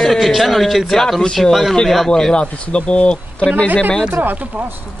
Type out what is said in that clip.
Che ci hanno licenziato, non ci pagano Chi è che lavora neanche. Gratis? Dopo 3 mesi e mezzo. Trovato posto.